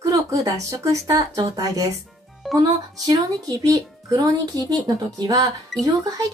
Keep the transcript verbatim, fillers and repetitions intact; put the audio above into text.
黒く脱色した状態です。この白ニキビ、黒ニキビの時は、硫黄が入っ